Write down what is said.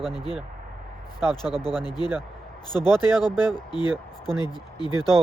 Неділя. Та, вчора була неділя. В суботу я робив і вівторок.